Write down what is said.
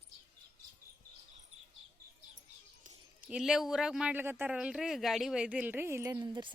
ಇಲ್ಲೇ ಊರಾಗ ಮಾಡ್ಲಿಕತ್ತಾರಲ್ರಿ, ಗಾಡಿ ಒಯ್ದಿಲ್ರಿ, ಇಲ್ಲೇ ನಿಂದಿರ್ಸ.